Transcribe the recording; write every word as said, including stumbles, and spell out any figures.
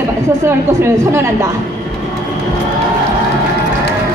맞서 싸울 것을 선언한다.